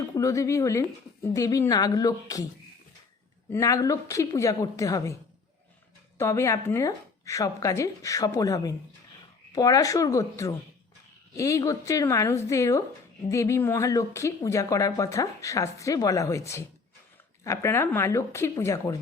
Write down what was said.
কুলদেবী হলেন দেবী নাগলক্ষ্মী। নাগলক্ষ্মীর পূজা করতে হবে, তবে আপনারা সব কাজে সফল হবেন। পরাশর গোত্র, এই গোত্রের মানুষদেরও দেবী মহালক্ষ্মীর পূজা করার কথা শাস্ত্রে বলা হয়েছে। আপনারা মা লক্ষ্মীর পূজা করবেন।